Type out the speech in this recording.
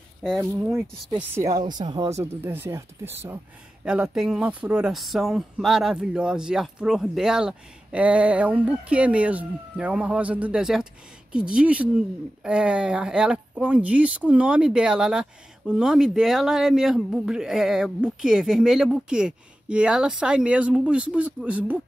É muito especial essa rosa do deserto, pessoal. Ela tem uma floração maravilhosa e a flor dela é um buquê mesmo. É uma rosa do deserto que diz, ela condiz com o nome dela. O nome dela é mesmo buquê, vermelha buquê. E ela sai mesmo os